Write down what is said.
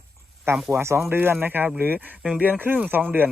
ต่ำกว่า 2 เดือนนะครับ หรือ 1 เดือนครึ่ง 2 เดือน